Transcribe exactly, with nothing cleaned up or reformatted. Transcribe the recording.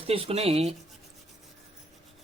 తీసుకుని.